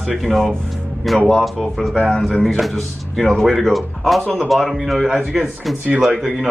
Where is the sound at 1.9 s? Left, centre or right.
Left.